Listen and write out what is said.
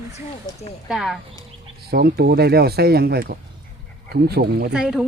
โชคบ่เจ๊ จ้า สองตัวได้แล้วใส่หยังไว้ก็ถุงส่งไว้ ใส่ถุง